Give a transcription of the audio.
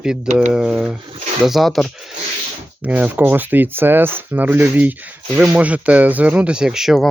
Під дозатор. В кого стоїть ЦС на рульовій, ви можете звернутися, якщо вам.